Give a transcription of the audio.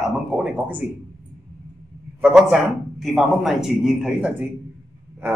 Ở mâm cỗ này có cái gì. Và con gián thì vào mâm này chỉ nhìn thấy là gì?